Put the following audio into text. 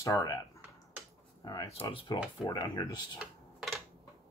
Start at. All right, so I'll just put all four down here just.